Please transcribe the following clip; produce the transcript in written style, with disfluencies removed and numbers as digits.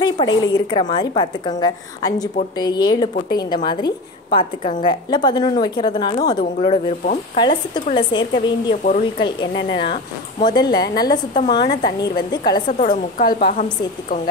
படையில் இருக்கிற மாதிரி பார்த்துக்கோங்க. 5 பொட்டு 7 பொட்டு இந்த மாதிரி பார்த்துக்கோங்க. இல்லை 11 வைக்கிறதுனாலும் அது உங்களோட விருப்பம். கலசத்துக்குள்ளே சேர்க்க வேண்டிய பொருட்கள் என்னென்னா, முதல்ல நல்ல சுத்தமான தண்ணீர் வந்து கலசத்தோட முக்கால் பாகம் சேர்த்துக்கோங்க.